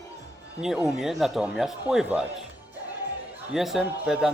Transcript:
Nie umie natomiast pływać. Jestem.